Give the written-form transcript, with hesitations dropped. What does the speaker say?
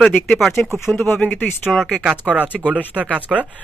দেখতে পাচ্ছেন খুব সুন্দরভাবে কিন্তু স্টোন ওয়ার্কের কাজ করা আছে, গোল্ডেন সুতার কাজ করা।